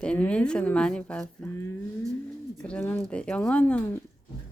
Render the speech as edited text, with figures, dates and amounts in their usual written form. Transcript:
애니메이션을 많이 봐서 그러는데 영어는.